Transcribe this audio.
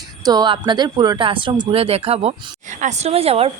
তো আপনাদের পুরোটা আশ্রম ঘুরে দেখাবো। আশ্রমে যাওয়ার।